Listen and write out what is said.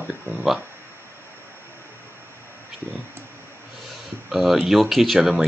Cumva. Știi? E ok ce avem.